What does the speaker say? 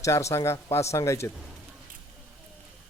चार सांगा, पाच सांगायचे.